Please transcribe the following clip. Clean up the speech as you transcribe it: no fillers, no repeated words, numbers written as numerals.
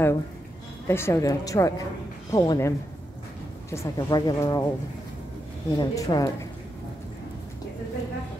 They showed a truck pulling him, just like a regular old, you know, truck.